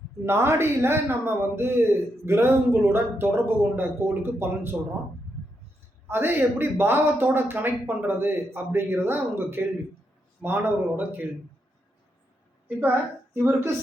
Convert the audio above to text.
நாடியில் நம்ம வந்து கிரகங்களுடன் தொடர்பு கொண்ட கோளுக்கு பலன் சொல்கிறோம். அதே எப்படி பாவத்தோட கனெக்ட் பண்ணுறது அப்படிங்கிறத உங்கள் கேள்வி, மாணவர்களோட கேள்வி. இப்போ இவருக்கு